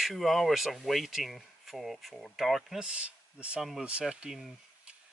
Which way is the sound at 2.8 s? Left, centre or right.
Centre.